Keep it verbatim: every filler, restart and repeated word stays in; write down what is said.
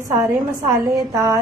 सारे मसाले, दाल।